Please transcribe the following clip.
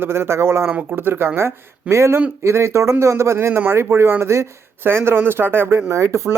பார்த்தீங்கன்னா தகவலாக நமக்கு கொடுத்துருக்காங்க. மேலும் இதனை தொடர்ந்து வந்து பார்த்தீங்கன்னா இந்த மழை பொழிவானது சாயந்தரம் வந்து ஸ்டார்ட் ஆகி அப்படியே நைட்டு ஃபுல்லாக.